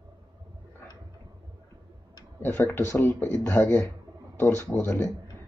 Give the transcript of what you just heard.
Effect ಸ್ವಲ್ಪ ಇದ್ದ ಹಾಗೆ ತೋರಿಸ್ಬೋದಲ್ಲಿ.